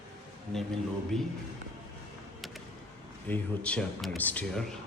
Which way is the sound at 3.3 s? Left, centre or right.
Centre.